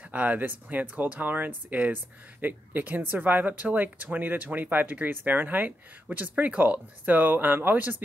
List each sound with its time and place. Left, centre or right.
0.0 s speech: right